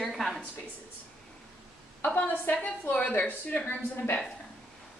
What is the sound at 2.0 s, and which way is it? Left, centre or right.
A woman's voice, left.